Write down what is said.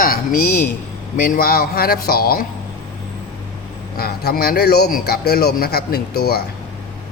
มี main valve 5/2ทำงานด้วยลมกลับด้วยลมนะครับ 1 ตัว